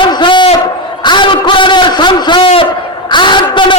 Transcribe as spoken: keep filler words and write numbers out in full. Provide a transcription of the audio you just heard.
সংসদ, আল কোরআনের সংসদ, আট দলের।